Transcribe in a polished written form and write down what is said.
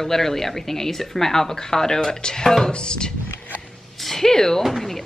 Literally everything. I use it for my avocado toast too. I'm gonna get